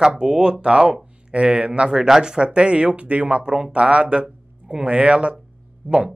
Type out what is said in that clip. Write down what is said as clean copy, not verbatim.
Acabou, tal. Na verdade, foi até eu que dei uma aprontada com ela. Bom,